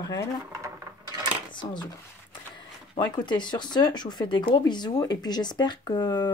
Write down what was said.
Sans eau. Bon, écoutez, sur ce, je vous fais des gros bisous et puis j'espère que